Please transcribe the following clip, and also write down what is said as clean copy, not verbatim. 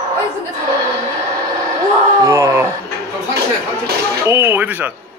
아니 근데 잘 어울리는데? 우와. 우와. 그럼 상체. 오, headshot.